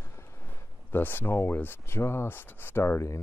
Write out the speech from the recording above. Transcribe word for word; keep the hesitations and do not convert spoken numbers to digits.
The snow is just starting.